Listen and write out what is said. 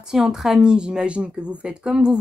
Entre amis, j'imagine que vous faites comme vous